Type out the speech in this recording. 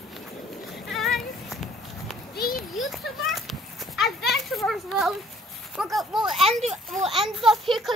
And these YouTuber adventurers will end up here.